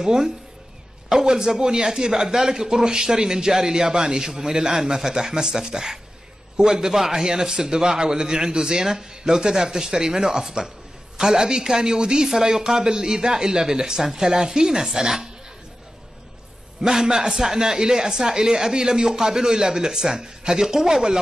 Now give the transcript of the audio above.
زبون، أول زبون يأتيه بعد ذلك يقول روح اشتري من جاري الياباني، شوفوا من الآن ما فتح ما استفتح، هو البضاعة هي نفس البضاعة والذي عنده زينة، لو تذهب تشتري منه أفضل. قال أبي كان يؤذيه فلا يقابل الإيذاء إلا بالإحسان 30 سنة، مهما أسأنا إليه أساء إليه أبي لم يقابله إلا بالإحسان. هذه قوة ولا؟